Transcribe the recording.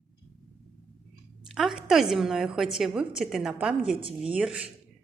А хто зі мною хоче вивчити на пам'ять вірш?